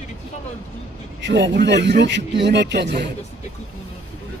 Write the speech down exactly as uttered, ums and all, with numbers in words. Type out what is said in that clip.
좋아, 우리가 일억씩도 해놨잖아요. 냈을 때 그 돈은 되돌려.